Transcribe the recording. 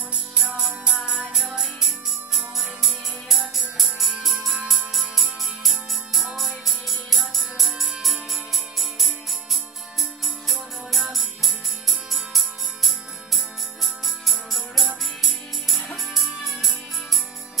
Mossam vágyaim, oly mély a törvény, oly mély a törvény. Sodor a víz, sodor a víz.